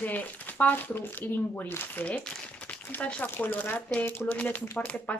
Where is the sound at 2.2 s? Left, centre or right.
Centre.